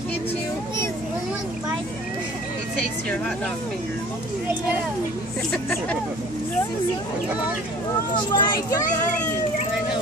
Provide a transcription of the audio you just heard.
Get you. He tastes your hot dog finger. I know. Oh my God. I know.